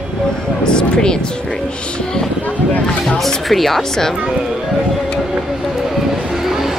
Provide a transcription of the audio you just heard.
This is pretty inspiration. This is pretty awesome.